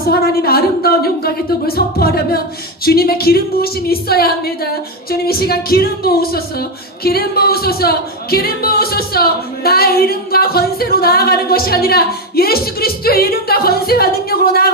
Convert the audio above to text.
하나님의 아름다운 영광의 덕을 선포하려면 주님의 기름 부으심이 있어야 합니다. 주님, 이 시간 기름 부으소서, 기름 부으소서, 기름 부으소서. 나의 이름과 권세로 나아가는 것이 아니라 예수 그리스도의 이름과 권세와 능력으로 나아가는.